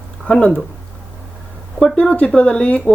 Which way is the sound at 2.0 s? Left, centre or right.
Centre.